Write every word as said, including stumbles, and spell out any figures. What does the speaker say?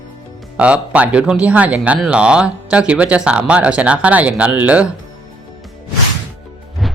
เออป่านยุทธท่วงที่ห้าอย่างนั้นเหรอ เจ้าคิดว่าจะสามารถเอาชนะข้าได้อย่างนั้นเหรอ?